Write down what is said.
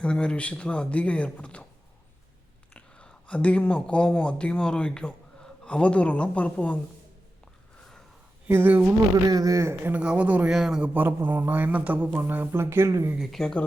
இந்த மாதிரி விஷயத்தெலாம் அதிகம் ஏற்படுத்தும். அதிகமாக கோபம் அதிகமாக வர வைக்கும். அவதூறெல்லாம் பரப்புவாங்க. இது உண்மை கிடையாது, எனக்கு அவதூறு ஏன் எனக்கு பரப்பணும், நான் என்ன தப்பு பண்ணேன் அப்படிலாம் கேள்வி கேட்குறது.